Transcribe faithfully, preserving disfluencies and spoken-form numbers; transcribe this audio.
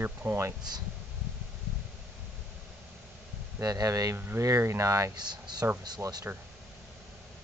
Points that have a very nice surface luster.